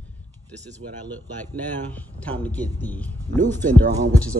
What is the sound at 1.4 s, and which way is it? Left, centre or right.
A man's voice, centre.